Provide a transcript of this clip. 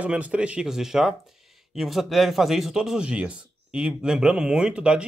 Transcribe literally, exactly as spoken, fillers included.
Mais ou menos três xícaras de chá. E você deve fazer isso todos os dias. E lembrando muito da dieta.